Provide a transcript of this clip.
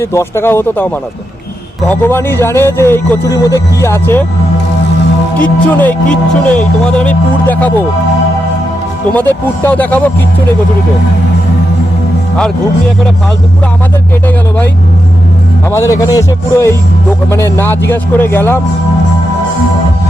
10 টাকা হতো তাও মানাতো। ভগবানই জানে যে এই কচুরির মধ্যে কি আছে। কিচ্ছু নেই, কিচ্ছু নেই। তোমাদের আমি পুর দেখাবো, তোমাদের পুরটাও দেখাবো, কিচ্ছু নেই কচুরিতে। আর ঘুগনি একেবারে ফালতু, পুরো আমাদের কেটে গেল ভাই। আমাদের এখানে এসে পুরো এই মানে না জিজ্ঞাসা করে গেলাম।